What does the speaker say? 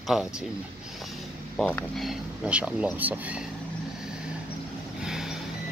قات، اما ما شاء الله صافي.